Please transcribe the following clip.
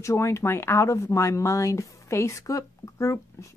Joined my Out of My Mind Facebook group.